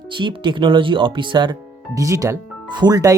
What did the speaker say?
Chief Technology Officer Digital, full time.